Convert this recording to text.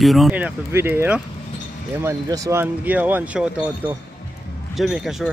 You don't End of the video, you know. Yeah, man, just want to give one shout out to Jamaica Shore.